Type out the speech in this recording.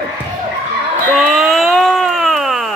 Có.